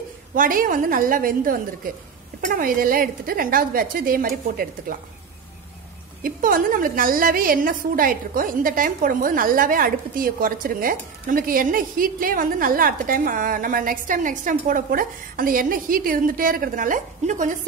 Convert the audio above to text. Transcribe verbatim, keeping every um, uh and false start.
வடையும் வந்து நல்லா வெந்து வந்திருக்கு. இப்போ நம்ம இதெல்லாம் எடுத்துட்டு ரெண்டாவது பேட்ச் இதே மாதிரி போட்டு எடுத்துக்கலாம். இப்போ வந்து நம்மளுக்கு நல்லாவே எண்ணெய் சூடாயிட்டு இருக்கும். இந்த டைம் போடும்போது நல்லாவே அடுப்பு தீயை குறைச்சிருங்க. நம்மளுக்கு எண்ணெய் ஹீட்லேயே வந்து நல்லா அடுத்த டைம் நம்ம next time next time போட போட அந்த எண்ணெய் ஹீட் இருந்துகிட்டே இருக்கிறதுனால இன்னும் கொஞ்சம்.